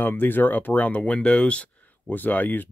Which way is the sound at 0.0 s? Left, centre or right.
Left.